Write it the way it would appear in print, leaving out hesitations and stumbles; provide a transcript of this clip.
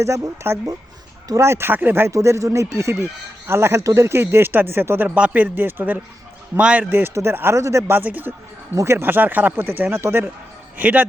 যাব, থাকবো। তোরাই থাকরে ভাই, তোদের জন্যই পৃথিবী। আল্লাহ খালি তোদেরকেই দেশটা দিছে, তোদের বাপের দেশ, তোদের মায়ের দেশ, তোদের আরও যদি বাজে কিছু মুখের ভাষা আর খারাপ করতে চায় না, তোদের হেডা।